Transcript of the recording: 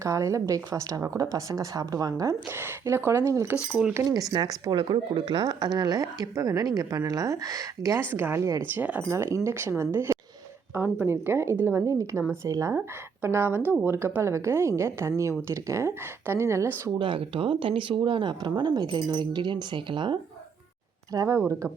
காலையில் பிரேக்ஃபாஸ்ட்டாக கூட பசங்க சாப்பிடுவாங்க. இல்லை குழந்தைங்களுக்கு ஸ்கூலுக்கு நீங்கள் ஸ்நாக்ஸ் போல் கூட கொடுக்கலாம். அதனால் எப்போ வேணால் நீங்கள் பண்ணலாம். கேஸ் காலி ஆகிடுச்சு, அதனால் இண்டக்ஷன் வந்து ஆன் பண்ணியிருக்கேன். இதில் வந்து இன்றைக்கி நம்ம செய்யலாம். இப்போ நான் வந்து ஒரு கப் அளவுக்கு இங்கே தண்ணியை ஊற்றிருக்கேன். தண்ணி நல்லா சூடாகட்டும். தண்ணி சூடான அப்புறமா நம்ம இதில் இன்னொரு இன்க்ரீடியன்ட் சேர்க்கலாம். ரவை ஒரு கப்.